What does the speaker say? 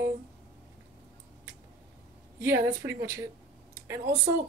Yeah, that's pretty much it. And also,